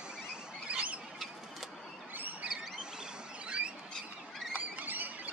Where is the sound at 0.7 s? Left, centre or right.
Right.